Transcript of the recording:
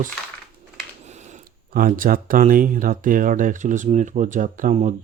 আর যাত্রা নেই। রাতে 11টা 41 মিনিট পর যাত্রা।